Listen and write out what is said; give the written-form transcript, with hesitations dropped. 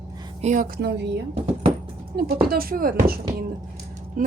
Як нові. Ну, по підошві видно, що в ній.